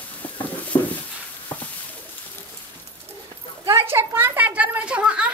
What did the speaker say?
कहै छै 5टा जन्म छै।